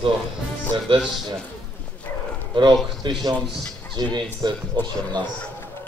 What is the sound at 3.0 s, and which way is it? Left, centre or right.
Speech, right.